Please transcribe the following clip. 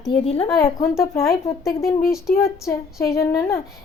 দিয়ে দিলাম। আর এখন তো প্রায় প্রত্যেক দিন বৃষ্টি হচ্ছে, সেই জন্য না।